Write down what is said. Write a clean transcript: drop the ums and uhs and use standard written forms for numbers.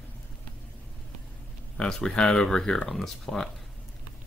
as we had over here on this plot.